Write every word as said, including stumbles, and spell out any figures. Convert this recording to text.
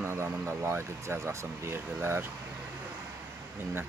Adamın da layiqli cəzasını verdilər. Minnət.